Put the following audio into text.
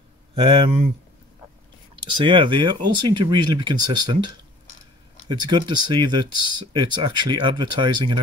So yeah, they all seem to reasonably consistent. It's good to see that it's actually advertising an